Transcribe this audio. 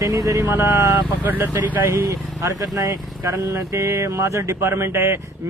त्यांनी जरी मला पकडलं तरी काही हरकत नाही, कारण ते माझं डिपार्टमेंट आहे.